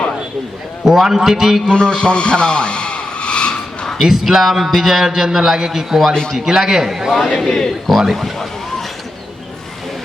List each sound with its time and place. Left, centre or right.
0.9 s a man's voice: centre
1.7 s a man's voice: left
4.0 s a man's voice: centre